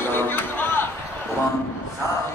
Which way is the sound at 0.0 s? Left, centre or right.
Left.